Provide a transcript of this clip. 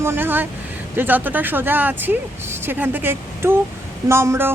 মনে হয় যে যতটা সোজা আছি সেখান থেকে একটু নম্র।